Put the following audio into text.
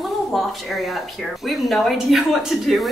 Little loft area up here. We have no idea what to do with.